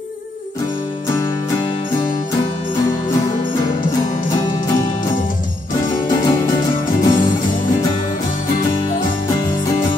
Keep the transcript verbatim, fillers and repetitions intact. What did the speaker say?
(no speech)